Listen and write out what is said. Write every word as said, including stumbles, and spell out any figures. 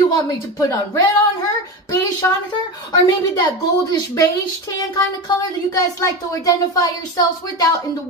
You want me to put on red on her, beige on her, or maybe that goldish beige tan kind of color that you guys like to identify yourselves with out in the